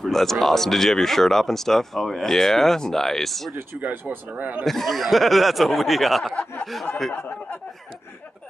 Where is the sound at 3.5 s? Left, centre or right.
Right.